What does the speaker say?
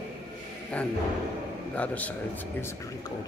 And the other side is Greek.